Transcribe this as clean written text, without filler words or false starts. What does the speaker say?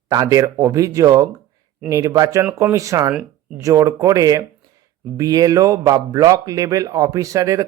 তাদের অভিযোগ, নির্বাচন কমিশন জোর করে বিএলও বা ব্লক লেভেল অফিসারের।